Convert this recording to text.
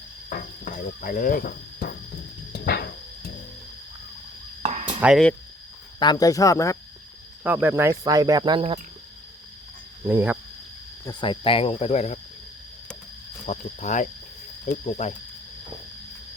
ใส่ลงไปเลย ใส่ตามใจชอบนะครับ ชอบแบบไหนใส่แบบนั้นนะครับ นี่ครับ จะใส่แตงลงไปด้วยนะครับ ช็อตสุดท้าย พลิกลงไป